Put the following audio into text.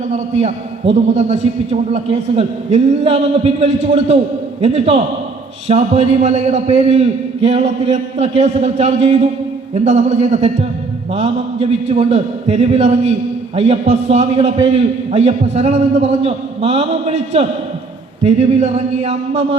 നടത്തിയ പൊതുമുതൽ നശിപ്പിച്ചുകൊണ്ടുള്ള കേസുകൾ എല്ലാം അങ്ങ് പിൻവലിച്ചു കൊടുത്തു. എന്നിട്ടോ ശബരിമലയുടെ പേരിൽ കേരളത്തിൽ എത്ര കേസുകൾ ചാർജ് ചെയ്തു? എന്താ നമ്മൾ ചെയ്ത തെറ്റ്? നാമം ജപിച്ചുകൊണ്ട് തെരുവിലിറങ്ങി അയ്യപ്പ സ്വാമിയുടെ പേരിൽ അയ്യപ്പ ശരണമെന്ന് പറഞ്ഞു നാമം വിളിച്ച് തെരുവിലിറങ്ങിയ അമ്മമാർ.